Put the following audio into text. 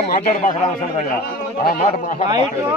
మాట్లాడబాక రామచంద్రయ్య, ఆ మాట.